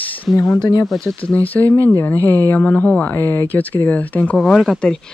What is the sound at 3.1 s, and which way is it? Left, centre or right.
Speech, left.